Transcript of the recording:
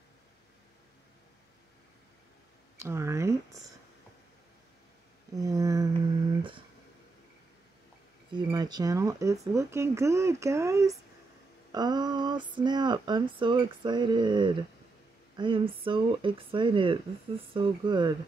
All right. And view my channel. It's looking good, guys. Oh, snap. I'm so excited. I am so excited. This is so good.